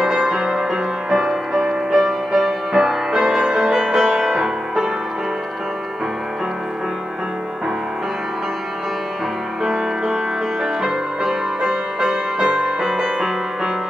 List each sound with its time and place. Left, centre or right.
0.1 s music: centre
10.6 s music: centre
12.8 s music: centre